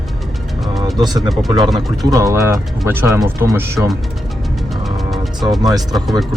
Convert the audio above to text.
Досить непопулярна культура, але вбачаємо в тому, що це одна із страхових культур.